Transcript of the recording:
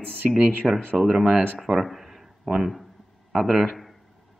Signature solder mask for one other.